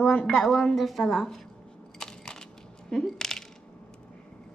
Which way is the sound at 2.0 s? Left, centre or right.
Centre.